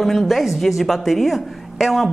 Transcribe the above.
Pelo menos 10 dias de bateria é uma